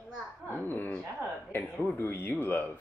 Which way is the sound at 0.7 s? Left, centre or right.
Left.